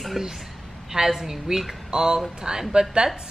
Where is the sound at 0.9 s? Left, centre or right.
Centre; by 3.0 s right.